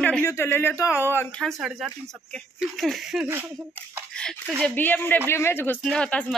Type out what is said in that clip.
BMW तो ले ले तो अंख्यान सड़ जाती सबके। तुझे BMW में घुसने होता।